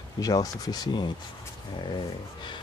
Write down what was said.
Já é o suficiente.